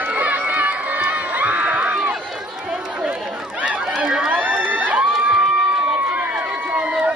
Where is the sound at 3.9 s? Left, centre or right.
Centre.